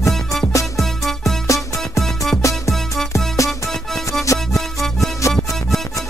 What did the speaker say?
(no speech)